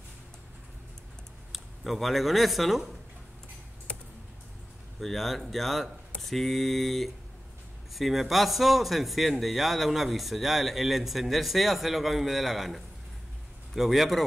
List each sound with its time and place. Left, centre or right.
1.5 s speech: centre
3.9 s computer keyboard: left
5.0 s a man's voice: centre